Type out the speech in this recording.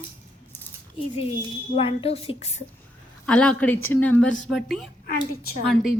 ఇది 1 to 6. అలా అక్కడ ఇచ్చిన నెంబర్స్ బట్టి అంటించాలి.